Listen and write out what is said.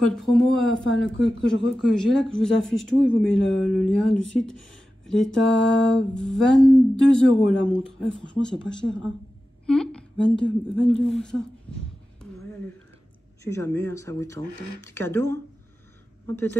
Code promo, enfin que j'ai là, que je vous affiche tout, je vous mets le lien du site. Elle est à 22 € la montre. Eh, franchement, c'est pas cher. Hein. 22 € ça. Ouais, allez. Si jamais, hein, ça vous tente. Hein. Petit cadeau. Hein. Peut-être.